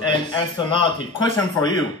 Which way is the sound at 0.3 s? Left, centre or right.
Centre.